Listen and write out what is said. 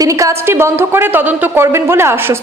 তিনি কাজটি বন্ধ করে তদন্ত করবেন বলে আশ্বস্ত।